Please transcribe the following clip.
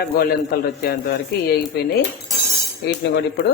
Golden colour వచ్చేంత వరకు వేగిపోయినాయి. వీటిని కూడా ఇప్పుడు.